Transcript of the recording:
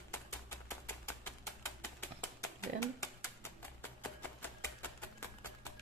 Vendo?